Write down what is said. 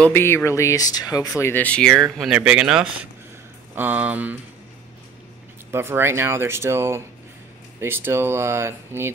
Will be released hopefully this year when they're big enough. But for right now, they still need